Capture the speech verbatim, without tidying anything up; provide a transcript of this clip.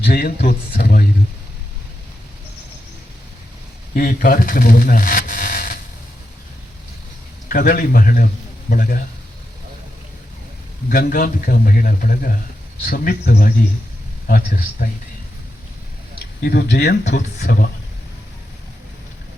ಜಯಂತ್ಯೋತ್ಸವ ಇದು. ಈ ಕಾರ್ಯಕ್ರಮವನ್ನು ಕದಳಿ ಮಹಿಳಾ ಬಳಗ, ಗಂಗಾಂಬಿಕಾ ಮಹಿಳಾ ಬಳಗ ಸಂಯುಕ್ತವಾಗಿ ಆಚರಿಸ್ತಾ ಇದೆ. ಇದು ಜಯಂತ್ಯೋತ್ಸವ.